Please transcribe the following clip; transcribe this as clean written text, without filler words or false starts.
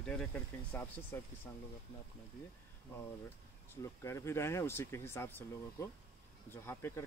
1.5 एकड़ के हिसाब से सब किसान लोग अपना अपना दिए और लोग कर भी रहे हैं। उसी के हिसाब से लोगों को जो हाफ एकड़।